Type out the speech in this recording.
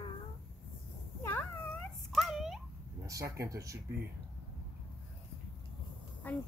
Yes, In a second it should be.